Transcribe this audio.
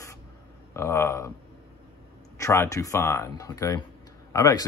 tried to find, okay? I've actually